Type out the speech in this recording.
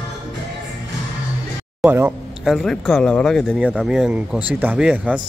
Bueno, el Rip Curl la verdad que tenía también cositas viejas.